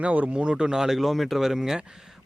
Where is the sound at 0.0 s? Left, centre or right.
Right.